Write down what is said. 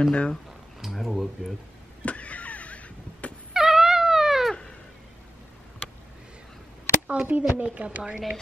Window. That'll look good. I'll be the makeup artist.